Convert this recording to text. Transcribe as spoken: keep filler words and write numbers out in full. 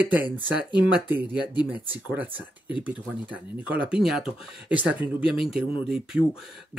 Competenza in materia di mezzi corazzati. Ripeto, qua in Italia. Nicola Pignato è stato indubbiamente uno dei più